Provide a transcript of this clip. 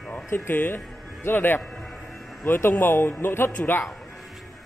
Đó, thiết kế rất là đẹp với tông màu nội thất chủ đạo.